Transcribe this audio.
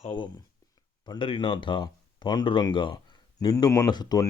భావము: పండరీనాథ, పాండురంగ, నిండు మనసుతో.